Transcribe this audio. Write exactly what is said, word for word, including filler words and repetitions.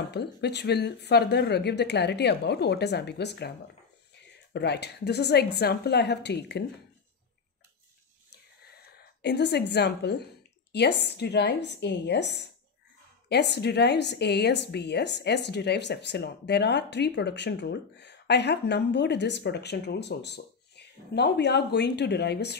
Which will further give the clarity about what is ambiguous grammar. Right, this is an example I have taken. In this example, S derives A S, S derives A S B S, S derives epsilon. There are three production rules. I have numbered these production rules also. Now we are going to derive a